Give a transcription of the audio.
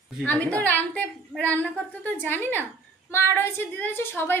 আমি তো রান্না করতে তো জানি না, মা রয়েছে, দিদা রয়েছে, সবাই।